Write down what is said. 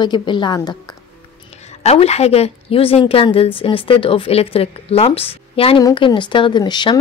الواجب اللي عندك. أول حاجة using candles instead of electric lamps، يعني ممكن نستخدم الشمع.